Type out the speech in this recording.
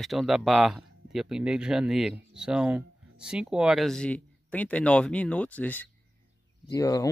Questão da Barra, dia 1º de janeiro. São 5 horas e 39 minutos, esse dia.